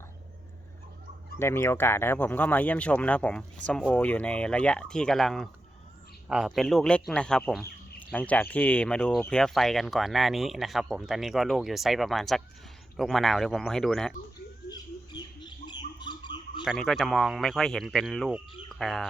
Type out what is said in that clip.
ได้มีโอกาสนะครับผมเข้ามาเยี่ยมชมนะครับผมส้มโออยู่ในระยะที่กำลัง เป็นลูกเล็กนะครับผมหลังจากที่มาดูเพลี้ยไฟกันก่อนหน้านี้นะครับผมตอนนี้ก็ลูกอยู่ไซส์ประมาณสัก ลูกมะนาวเดี๋ยวผมเอาให้ดูนะฮะ ตอนนี้ก็จะมองไม่ค่อยเห็นเป็นลูก